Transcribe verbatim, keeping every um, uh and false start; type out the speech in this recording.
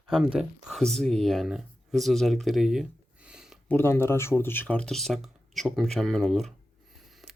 Hem de hızı iyi yani. Hız özellikleri iyi. Buradan da Rashford'u çıkartırsak çok mükemmel olur.